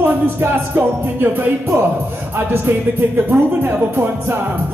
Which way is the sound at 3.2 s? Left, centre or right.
Right.